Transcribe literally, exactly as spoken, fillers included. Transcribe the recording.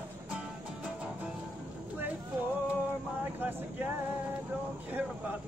Late for my class again, don't care about.